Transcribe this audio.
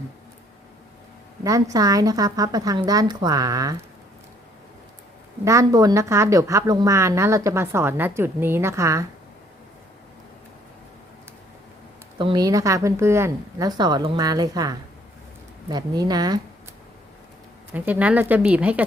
ด้านซ้ายนะคะ พับมาทางด้านขวา ด้านบนนะคะ เดี๋ยวพับลงมานะ เราจะมาสอดณจุดนี้นะคะ ตรงนี้นะคะเพื่อนๆ แล้วสอดลงมาเลยค่ะ แบบนี้นะ หลังจากนั้นเราจะบีบให้กระ